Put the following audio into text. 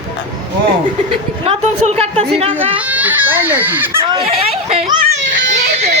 ও। নতুন চুল কাটতেছি না আমরা। তাই নাকি? এই।